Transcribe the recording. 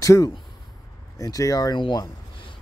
2 and JR in 1.